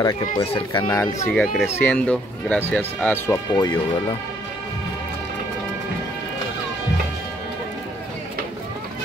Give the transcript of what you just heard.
Para que pues el canal siga creciendo gracias a su apoyo, ¿verdad?